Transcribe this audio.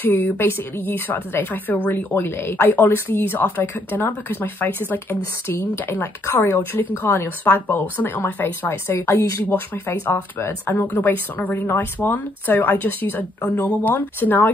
To basically use throughout the day if I feel really oily. I honestly use it after I cook dinner because my face is like in the steam, getting like curry or chili con carne or spag bowl or something on my face, right? So I usually wash my face afterwards. I'm not gonna waste it on a really nice one, so I just use a normal one. So now I